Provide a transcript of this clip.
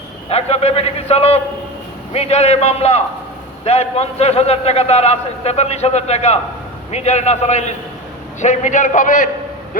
একটা baby taxi চালক মিটারের মামলা দেয় 50,000 টাকা, তার আছে 43,000 টাকা মিটারে না চালাইলে। সেই মিটার কবে?